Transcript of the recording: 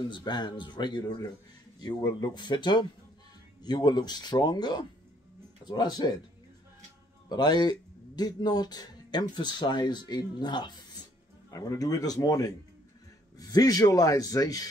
Bands regularly, you will look fitter, you will look stronger. That's what I said. But I did not emphasize enough. I'm going to do it this morning. Visualization.